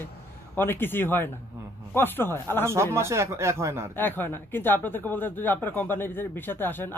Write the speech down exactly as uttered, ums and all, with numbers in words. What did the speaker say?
অনেক কিছুই হয় না, কষ্ট হয়। আলহামদুলিল্লাহ সব মাসে এক হয় না, এক হয় না। কিন্তু আপনাদেরকে বলতে যদি আপনার কোম্পানির বিষয়তে আসেন।